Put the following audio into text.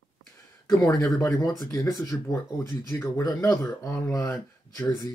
Good morning, everybody. Once again, this is your boy OG Jiga with another online jersey